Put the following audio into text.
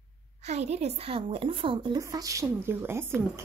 Hi, this is Hà Nguyễn from Elite Fashion US Inc.